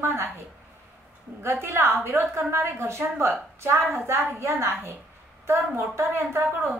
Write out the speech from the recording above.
आहे. गतीला विरोध करणारे घर्षण बल 4000 N आहे. तर मोटर यंत्राकडून.